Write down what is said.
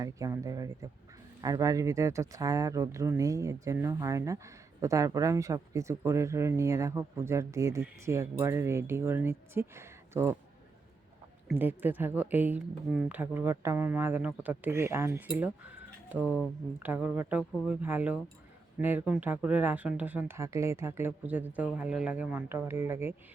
আর কি আমাদের বাড়িতে। আর বাড়ির ভিতরে তো ছায়া রৌদ্র নেই, এর জন্য হয় না। তো তারপরে আমি সব কিছু করে টরে নিয়ে দেখো পূজার দিয়ে দিচ্ছি, একবারে রেডি করে নিচ্ছি। তো দেখতে থাকো, এই ঠাকুরঘরটা আমার মা যেন কোথার থেকে আনছিল। তো ঠাকুরঘরটাও খুবই ভালো, মানে এরকম ঠাকুরের আসন টাসন থাকলে পুজো দিতেও ভালো লাগে, মনটাও ভালো লাগে।